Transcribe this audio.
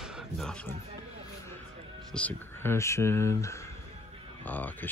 Nothing. Is this aggression? Because